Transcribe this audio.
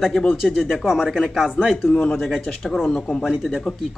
তাকে বলছে যে দেখো আমার এখানে কাজ নাই, তুমি অন্য জায়গায় চেষ্টা করো, অন্য কোম্পানিতে দেখো কি।